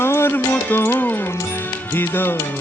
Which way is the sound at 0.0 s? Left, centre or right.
Left.